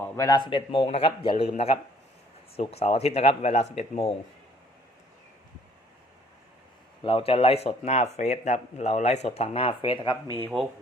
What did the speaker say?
เวลา 11 โมงนะครับ อย่าลืมนะครับ ศุกร์เสาร์อาทิตย์นะครับ เวลา 11 โมง เราจะไลฟ์สดหน้าเฟซนะครับ เราไลฟ์สดทางหน้าเฟซนะครับ มีหัว